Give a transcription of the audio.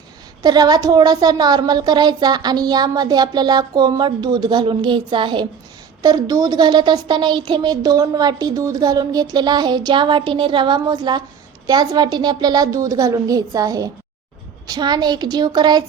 तर रवा थोडासा नॉर्मल करायचा आणि यामध्ये आपल्याला कोमट दूध घालून घ्यायचं आहे. तर दूध घालत असताना इथे मी 2 वाटी दूध घालून घेतलेलं आहे. ज्या वाटीने रवा मोजला त्याच वाटीने आपल्याला दूध घालून घ्यायचं आहे. छान एकजीव करायचं.